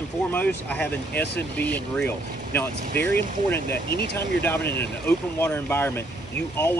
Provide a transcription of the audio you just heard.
And foremost, I have an SMB and reel. Now, it's very important that anytime you're diving in an open water environment, you always